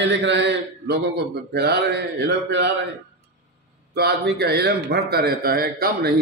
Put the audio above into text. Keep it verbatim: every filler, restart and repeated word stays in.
लिख रहे हैं, लोगों को फैला रहे हैं, इल्म फैला रहे हैं, तो आदमी का इल्म बढ़ता रहता है, कम नहीं।